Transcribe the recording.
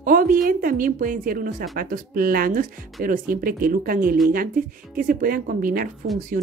O bien también pueden ser unos zapatos planos, pero siempre que luzcan elegantes, que se puedan combinar funcionalmente.